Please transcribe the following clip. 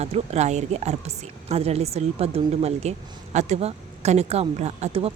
ರಾಯರಿಗೆ ಅರ್ಪಿಸಿ. ಅದರಲ್ಲಿ ಸ್ವಲ್ಪ ದುಂಡು ಮಲ್ಲಿಗೆ ಅಥವಾ ಕನಕಾಂಬ್ರ ಅಥವಾ.